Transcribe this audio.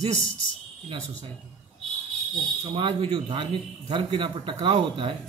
Exists in our society. वो समाज में जो धार्मिक धर्म के नाम पर टकराव होता है।